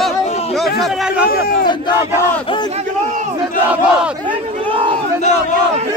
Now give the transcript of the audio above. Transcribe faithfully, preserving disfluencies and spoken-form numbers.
जिंदाबाद जिंदाबाद जिंदाबाद।